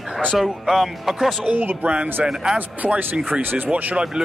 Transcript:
So across all the brands then, as price increases, what should I be